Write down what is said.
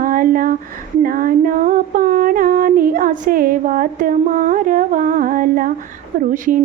નાનપણાની આસે વાત મારવાલા. ઋષિ.